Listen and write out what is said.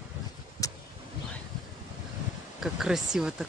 Как красиво-то.